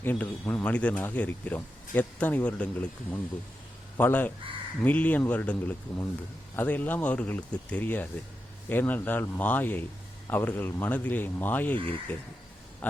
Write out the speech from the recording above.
இன்று மனிதனாக இருக்கிறோம். எத்தனை வருடங்களுக்கு முன்பு, பல மில்லியன் வருடங்களுக்கு முன்பு, அதையெல்லாம் அவர்களுக்கு தெரியாது. ஏனென்றால் மாயை, அவர்கள் மனதிலே மாயை இருக்கிறது.